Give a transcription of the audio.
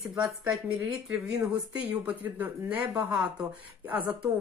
25 мл, він густий, його потрібно небагато, а зато